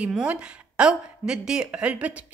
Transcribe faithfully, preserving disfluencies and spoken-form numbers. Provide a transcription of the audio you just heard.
ليمون أو ندي علبة.